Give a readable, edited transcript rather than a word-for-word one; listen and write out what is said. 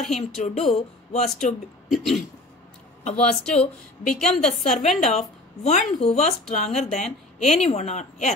Him to do was to become the servant of one who was stronger than anyone on earth.